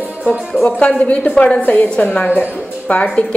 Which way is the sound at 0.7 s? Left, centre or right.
Centre.